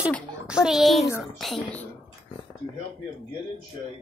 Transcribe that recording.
Creator Penguin. To help him get in shape.